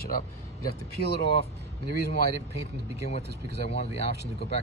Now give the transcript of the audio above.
It up. You'd have to peel it off. And the reason why I didn't paint them to begin with is because I wanted the option to go back.